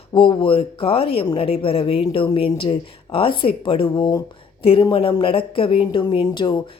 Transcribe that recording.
ஒவ்வொரு காரியம் நடைபெற வேண்டும் என்று ஆசைப்படுவோம். திருமணம் நடக்க வேண்டும் என்றோ.